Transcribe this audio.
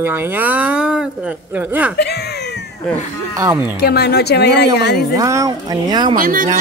Qué más noche va a ir allá, dice.